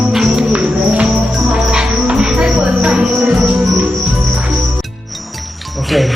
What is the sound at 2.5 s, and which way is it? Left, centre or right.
Speech, right.